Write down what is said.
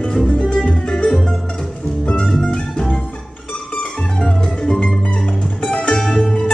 (no speech)